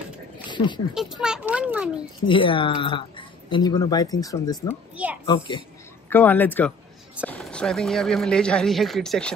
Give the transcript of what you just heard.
It's my own money. Yeah. And you're gonna buy things from this, no? Yes. Okay. Come on, let's go. So I think ये अभी हमें ले जा रही है kid section.